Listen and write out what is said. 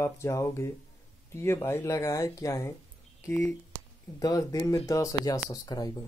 आप जाओगे तो ये भाई लगाए क्या है कि 10 दिन में 10,000 सब्सक्राइबर।